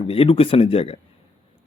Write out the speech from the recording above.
এডুকেশনের জায়গায়।